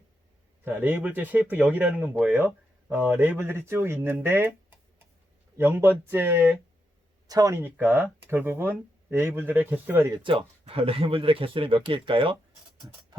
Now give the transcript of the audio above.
자, labels shape 0이라는 건 뭐예요? 레이블들이 쭉 있는데 0번째 차원이니까 결국은 레이블들의 개수가 되겠죠. 레이블들의 개수는 몇 개일까요?